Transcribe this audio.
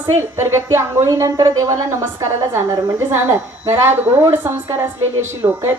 असेल तर व्यक्ती आंघोळीनंतर देवाला नमस्काराला जाणार म्हणजे जाणार. घरात गोड संस्कार असलेली अशी लोक आहेत.